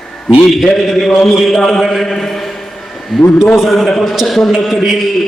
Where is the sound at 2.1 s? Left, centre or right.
Centre.